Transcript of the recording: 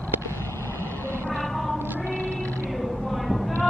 We have on 3, 2, 1, go.